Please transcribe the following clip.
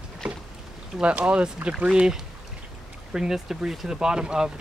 Let all this debris, bring this debris to the bottom of